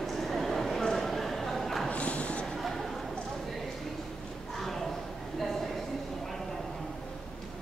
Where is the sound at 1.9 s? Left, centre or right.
Left.